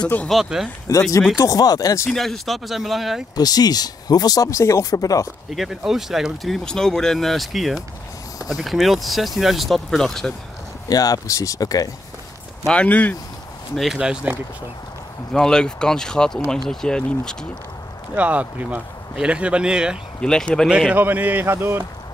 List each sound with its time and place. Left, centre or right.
0.3 s speech: centre
0.9 s speech: left
2.0 s speech: centre
3.3 s speech: left
5.5 s speech: centre
10.9 s speech: left
12.7 s speech: centre
13.7 s a man's voice: centre
15.3 s speech: centre
18.1 s a man's voice: centre
20.2 s speech: centre
20.7 s a man's voice: centre; by 21.8 s right